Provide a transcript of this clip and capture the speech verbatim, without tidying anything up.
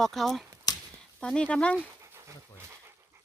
อกเขา ตอนนี้กำลัง